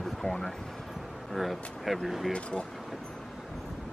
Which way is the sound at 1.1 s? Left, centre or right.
Centre.